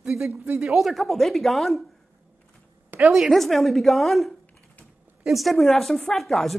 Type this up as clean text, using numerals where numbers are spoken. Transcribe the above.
The older couple, they'd be gone. Elliot and his family would be gone. Instead, we'd have some frat guys.